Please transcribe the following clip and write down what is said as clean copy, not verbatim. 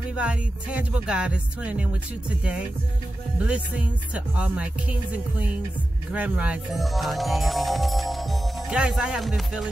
Everybody, Tangible Goddess tuning in with you today. Blessings to all my kings and queens, Grand Rising all day, every day. Guys, I haven't been feeling